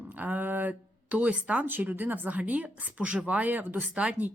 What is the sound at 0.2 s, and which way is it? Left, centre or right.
Speech, right.